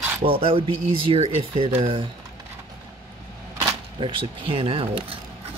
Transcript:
Well, that would be easier if it would actually pan out.